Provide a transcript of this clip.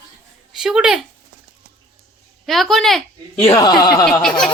शिव कुठे? या कोण आहे? या.